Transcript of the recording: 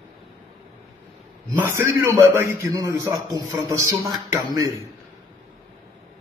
Marceli Bilomba ayebaki ke nona kosala confrontation na Kamerhe.